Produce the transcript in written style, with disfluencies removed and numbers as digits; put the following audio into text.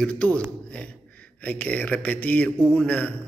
Virtud. Hay que repetir una,